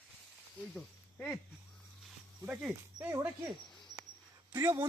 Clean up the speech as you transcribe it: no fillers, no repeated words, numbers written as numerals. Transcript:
এই তো, এই ওটা কি? এই ওটা কি? প্রিয়।